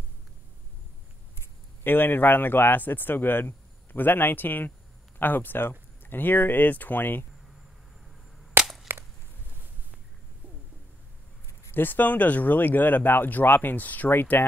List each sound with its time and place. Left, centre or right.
1.8 s a man's voice: left
8.9 s a sound: right
11.7 s a man's voice: left